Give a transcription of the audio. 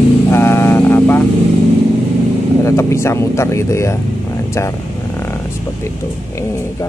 Tetap bisa muter gitu ya, lancar. Nah, seperti itu. Ini kan.